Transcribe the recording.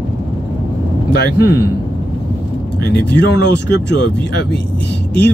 Like, And if you don't know scripture, if you, I mean, even